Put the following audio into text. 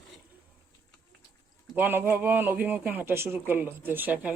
গণভবন অভিমুখে হাঁটা শুরু করলো যে সেখানে।